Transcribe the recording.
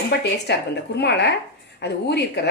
ரொம்ப டேஸ்ட்டாக இருக்கும். இந்த குருமாவில் அது ஊறி இருக்கிறத.